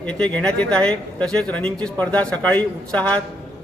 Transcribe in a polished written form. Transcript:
येथे घेण्यात येत आहे. तसेच रनिंगची स्पर्धा सकाळी उत्साहात.